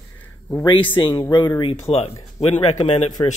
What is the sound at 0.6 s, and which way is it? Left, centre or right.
Speech, left.